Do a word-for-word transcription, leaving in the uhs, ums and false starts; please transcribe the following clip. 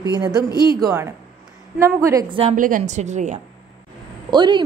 ചെയ്യുന്നതും ഈഗോ ആണ്. നമുക്കൊരു എക്സാമ്പിൾ കൺസിഡർ ചെയ്യാം. ഒരു.